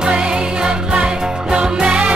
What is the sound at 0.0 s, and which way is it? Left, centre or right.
Music, right.